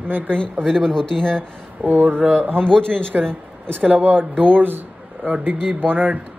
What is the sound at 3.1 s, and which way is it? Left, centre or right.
A man's voice, right.